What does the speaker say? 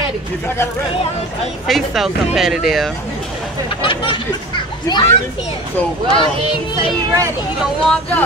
He's so competitive. You feel me? So, well, he say he ready. He don't want to go.